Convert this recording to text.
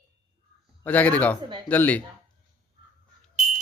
बजा के दिखाओ जल्दी।